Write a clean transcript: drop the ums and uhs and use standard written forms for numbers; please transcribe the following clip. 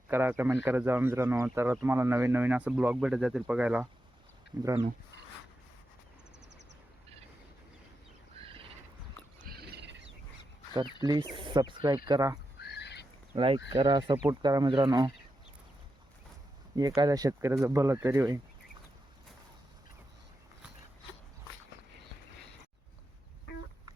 करा, कमेंट करत जा मित्रांनो. तर तुम्हाला नवीन नवीन असं ब्लॉग भेटत जातील बघायला मित्रांनो. तर प्लीज सबस्क्राईब करा, लाईक करा, सपोर्ट करा मित्रांनो. एखाद्या शेतकऱ्याचं भलं तरी होईल.